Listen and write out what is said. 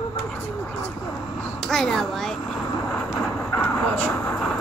I know, right? Watch.